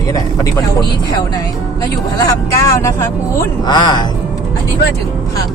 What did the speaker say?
นี้แหละปริมณฑล แถวนี้แถวไหน เราอยู่พระราม9นะคะคุณ อ่า อันนี้มาถึงพระ